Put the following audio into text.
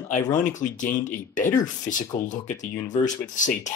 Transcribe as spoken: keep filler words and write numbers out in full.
Ironically gained a better physical look at the universe with, say,